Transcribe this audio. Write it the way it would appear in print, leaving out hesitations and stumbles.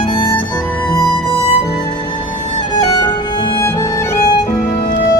(no speech)